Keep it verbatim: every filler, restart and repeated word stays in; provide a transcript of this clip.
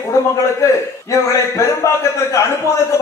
குடும்பங்களுக்கு இவர்களை பெரும்பாக்கத்திற்கு அனுப்புவதற்கு.